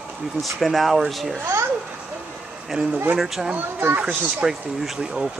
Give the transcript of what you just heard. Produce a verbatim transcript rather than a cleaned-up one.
You can spend hours here. And in the wintertime, during Christmas break, they usually open.